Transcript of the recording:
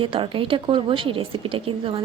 তরকারিটা করব সেই রেসিপিটা কিন্তু তোমাদের।